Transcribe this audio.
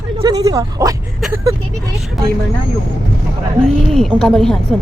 ชื่อนี้จริงเหรอ โอ๊ย ดีเมืองน่าอยู่ นี่องค์การบริหารส่วน